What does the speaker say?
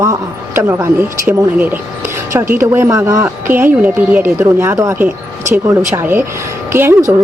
အောင်တပ်မတော်ကနေချေမှုန်းနိုင်ခဲ့တယ်။ဆိုတော့ဒီတဝဲမှာက KNU နဲ့ PDF တွေသူတို့များသောအားဖြင့်အခြေကိုလှုပ်ရှားတယ်။ KNU ဆို